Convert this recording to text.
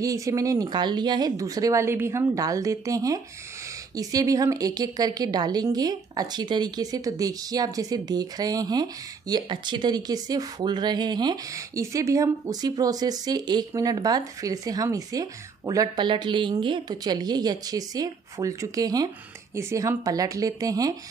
ये इसे मैंने निकाल लिया है, दूसरे वाले भी हम डाल देते हैं। इसे भी हम एक एक करके डालेंगे अच्छी तरीके से। तो देखिए आप जैसे देख रहे हैं ये अच्छी तरीके से फूल रहे हैं। इसे भी हम उसी प्रोसेस से 1 मिनट बाद फिर से हम इसे उलट पलट लेंगे। तो चलिए ये अच्छे से फूल चुके हैं, इसे हम पलट लेते हैं।